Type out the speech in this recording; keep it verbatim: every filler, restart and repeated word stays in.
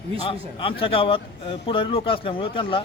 आ- आमच्या गावात अ, पुढारी लोक असल्यामुळे त्यांना.